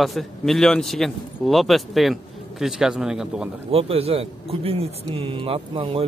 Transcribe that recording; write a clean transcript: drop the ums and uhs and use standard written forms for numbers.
Миллион ичиген Лопес деген кличкасы менен экен, туугандар. Лопес кубинецтин атынан.